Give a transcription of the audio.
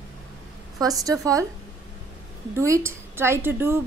First of all, do it, try to do.